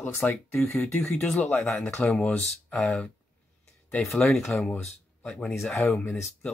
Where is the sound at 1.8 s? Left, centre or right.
Centre.